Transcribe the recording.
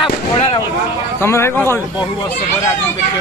ତମେ ଭାଇ କଣ କହୁଛ? ବହୁ ବର୍ଷ ପରେ ଆଜି।